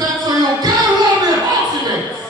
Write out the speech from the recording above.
To you, K1 the ultimate.